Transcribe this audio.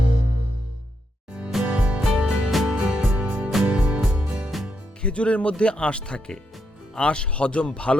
খেজুরের মধ্যে আঁশ থাকে। আঁশ হজম ভালো।